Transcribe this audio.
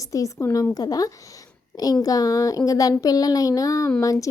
తీసుకున్నాం కదా. ఇంకా దాని పిల్లలైనా మంచి.